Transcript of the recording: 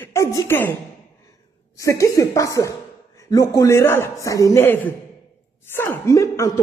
Elle dit que ce qui se passe là, le choléra là, ça l'énerve. Ça, même en ton